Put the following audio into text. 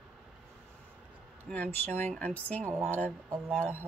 And I'm seeing a lot of